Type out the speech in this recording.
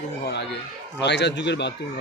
ঘর আগে, আগেকার যুগের বাথরুম।